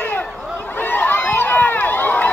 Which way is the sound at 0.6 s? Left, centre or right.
Left.